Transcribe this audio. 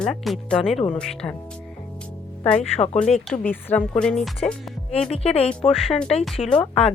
কীর্তনের অনুষ্ঠান, তাই সকলে একটু বিশ্রাম করে নিচ্ছে। এই দিকের এই পোর্শনটাই ছিল।